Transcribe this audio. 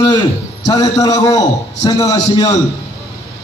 잘했다라고 생각하시면.